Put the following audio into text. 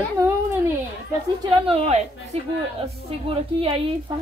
Não, neném. Não precisa tirar não, olha. Segura, segura aqui e aí faz.